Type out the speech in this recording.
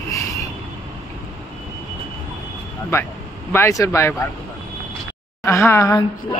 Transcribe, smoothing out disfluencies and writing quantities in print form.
Bye bye sir, bye bye. हाँ।